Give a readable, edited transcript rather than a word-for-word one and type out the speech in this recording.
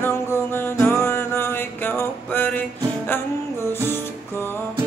Kung ano-ano, ikaw pa rin ang gusto ko.